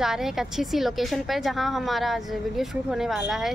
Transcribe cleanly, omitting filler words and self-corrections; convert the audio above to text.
जा रहे हैं एक अच्छी सी लोकेशन पर जहां हमारा आज वीडियो शूट होने वाला है।